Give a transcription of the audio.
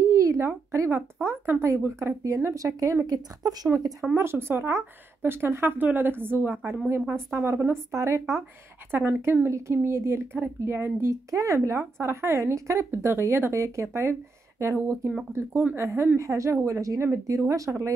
قليله قريبه طفى كنطيبوا الكريب ديالنا باش هكايا ما كيتخطفش وما كيتحمرش بسرعة، باش كنحافظوا على داك الزواقه. المهم غنستمر بنفس الطريقة حتى غنكمل الكمية ديال الكريب اللي عندي كاملة. صراحة يعني الكريب دغيا دغيا كيطيب، غير هو كما قلت لكم اهم حاجة هو العجينة ما ديروهاش.